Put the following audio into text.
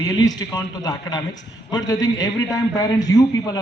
Really stick on to the academics, but the thing, every time parents, you people.